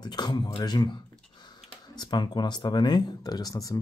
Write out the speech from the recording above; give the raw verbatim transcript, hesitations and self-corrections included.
Teďkom režim spánku nastavený, takže snad se mi